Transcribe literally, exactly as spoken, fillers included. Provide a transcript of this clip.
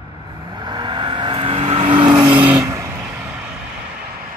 (no speech)